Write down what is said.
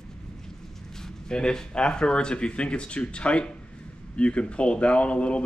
And if afterwards, if you think it's too tight, you can pull down a little